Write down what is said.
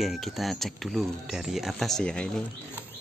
Oke, kita cek dulu dari atas ya. Ini.